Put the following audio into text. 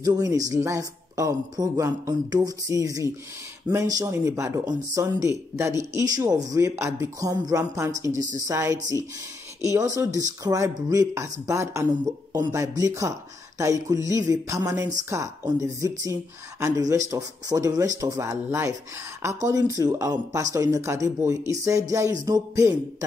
During his live program on Dove TV, mentioned in Ibadan on Sunday that the issue of rape had become rampant in the society. He also described rape as bad and unbiblical, that it could leave a permanent scar on the victim and for the rest of her life. According to Pastor Enoch Adeboye, he said there is no pain that